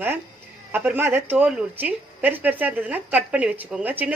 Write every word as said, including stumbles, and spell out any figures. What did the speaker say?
அப்புறமா அதை தோல் உரிச்சு பெருசு பெருசாக இருந்ததுன்னா கட் பண்ணி வச்சுக்கோங்க. சின்ன